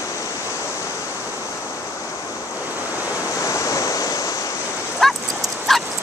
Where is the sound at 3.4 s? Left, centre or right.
Left.